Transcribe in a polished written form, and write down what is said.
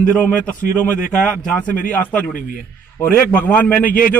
मंदिरों में, तस्वीरों में देखा है, जहां से मेरी आस्था जुड़ी हुई है। और एक भगवान मैंने ये जो